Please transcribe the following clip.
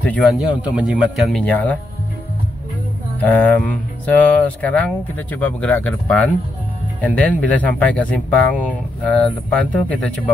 Tujuannya untuk menjimatkan minyak lah. So sekarang kita cuba bergerak ke depan, and then bila sampai ke simpang depan tu kita cuba.